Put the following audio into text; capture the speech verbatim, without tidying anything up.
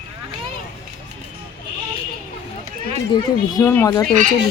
দেখে ভীষণ মজা পেয়েছে।